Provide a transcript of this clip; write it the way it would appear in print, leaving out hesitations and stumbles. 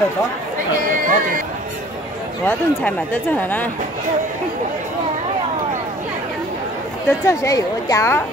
Kuv ob tug ntxhais mam tuaj txog na. Tuaj txog saib yuav ua cas.